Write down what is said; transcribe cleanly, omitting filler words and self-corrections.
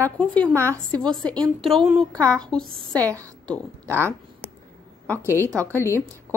Para confirmar se você entrou no carro certo, tá? Ok, toca ali.